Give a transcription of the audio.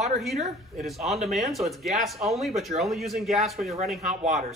Water heater. It is on demand, so it's gas only, but you're only using gas when you're running hot water.